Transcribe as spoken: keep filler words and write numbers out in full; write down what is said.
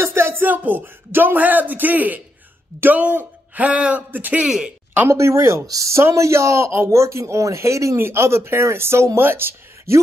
It's that simple. Don't have the kid. Don't have the kid. I'm gonna be real. Some of y'all are working on hating the other parent so much, you